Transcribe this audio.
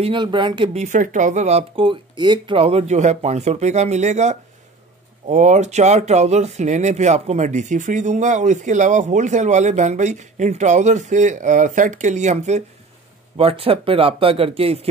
Original brand के B fresh trouser आपको एक ट्राउज़र जो है 500 रुपये का मिलेगा और 4 ट्राउज़र्स लेने पे आपको मैं डीसी फ्री दूंगा। और इसके अलावा होलसेल वाले बहन भाई इन ट्राउज़र से सेट के लिए हमसे व्हाट्सएप पे राब्ता करके इसके।